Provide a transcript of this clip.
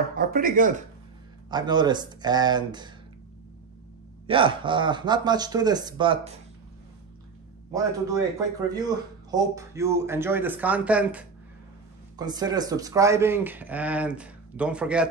Are pretty good, I've noticed. And yeah, not much to this, but wanted to do a quick review. Hope you enjoy this content. Consider subscribing and don't forget